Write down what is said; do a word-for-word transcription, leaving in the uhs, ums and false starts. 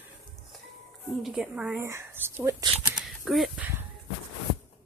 I need to get my switch grip.